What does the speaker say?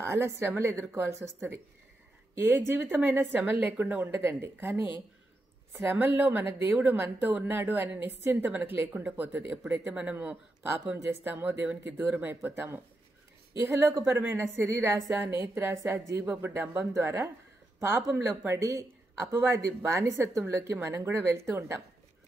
చాలా శ్రమలు ఎదుర్కోవాల్సి వస్తుంది. ఏ జీవితమైనా శ్రమలు లేకుండా ఉండదండి. కానీ శ్రమల్లో మన దేవుడు మనతో ఉన్నాడు అని నిశ్చింత మనకు లేకుండా పోతుంది ఎప్పుడైతే మనము పాపం చేస్తామో, దేవునికి దూరం అయిపోతామో. ఇహలోకపరమైన శరీరాశ, నేత్రాశ, జీవపు డంబం ద్వారా పాపంలో పడి అపవాది బానిసత్వంలోకి మనం కూడా వెళ్తూ ఉంటాం.